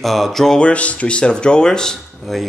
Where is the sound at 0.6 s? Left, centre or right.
Left.